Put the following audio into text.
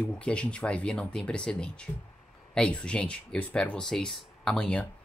O que a gente vai ver não tem precedente. É isso, gente. Eu espero vocês amanhã.